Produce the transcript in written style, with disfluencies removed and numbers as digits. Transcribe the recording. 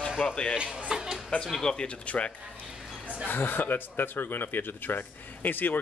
Go off the edge. That's when you go off the edge of the track. That's her going off the edge of the track. And you see it works.